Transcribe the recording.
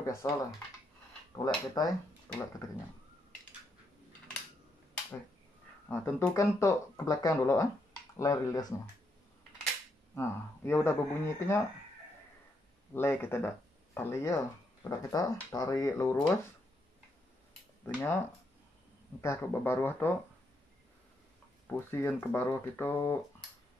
Biasalah. Tolak kita, tolak kita kena. Okay. Ha, tentukan untuk ke belakang dulu ah, line release-nya. Ha, ia udah berbunyi kena. Lay kita dah tali ya. Pada kita tarik lurus. Tunya engkah ke baruh tu. Pusing ke baruh kita.